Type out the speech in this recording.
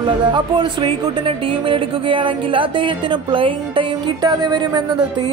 അപ്പോൾ ശ്രീകുട്ടനെ ടീമിലെടുക്കുകയാണെങ്കിൽ അദ്ദേഹത്തിന് playing time കിട്ടാതെ വരുമെന്നത്.